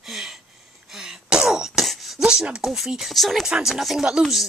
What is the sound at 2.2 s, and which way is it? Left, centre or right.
Speech, centre.